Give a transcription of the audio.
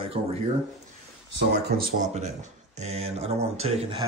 Like over here, so I couldn't swap it in. And I don't want to take and